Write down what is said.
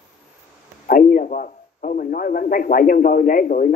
A Di Đà Phật. Thôi mình nói vắn tắt vậy chứ thôi để tụi.